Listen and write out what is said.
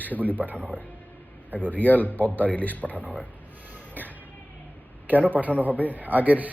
সেগুলি পাঠানো হয়, একদম রিয়াল পদ্মার ইলিশ পাঠানো হয়। কেন পাঠানো হবে? আগের